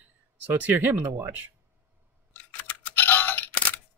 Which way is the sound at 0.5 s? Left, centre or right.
Right.